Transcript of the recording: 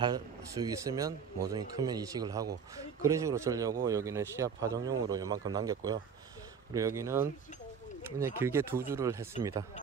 할 수 있으면 모종이 크면 이식을 하고 그런 식으로 쓰려고 여기는 씨앗 파종용으로 요만큼 남겼고요. 그리고 여기는 그냥 길게 두 줄을 했습니다.